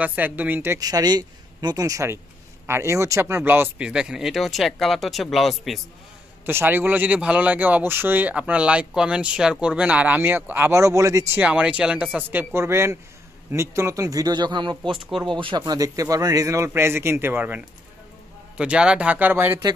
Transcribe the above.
আছে, একদম ইনটেক শাড়ি, নতুন শাড়ি। আর এ হচ্ছে আপনার ব্লাউজ পিস। দেখেন এটা হচ্ছে এক কালারটা হচ্ছে ব্লাউজ পিস। তো শাড়িগুলো যদি ভালো লাগে অবশ্যই আপনারা like comment share করবেন। আর আমি আবারও বলে দিচ্ছি, আমার এই চ্যানেলটা সাবস্ক্রাইব করবেন। নিত্য নতুন ভিডিও যখন আমরা পোস্ট করব অবশ্যই আপনারা দেখতে পারবেন, রিজনেবল প্রাইসে কিনতে পারবেন। তো যারা ঢাকার বাইরে থেকে